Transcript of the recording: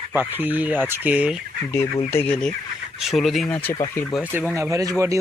পাখির আজকের ডে বলতে গেলে 16 দিন আছে পাখির বয়স এবং অ্যাভারেজ বডি।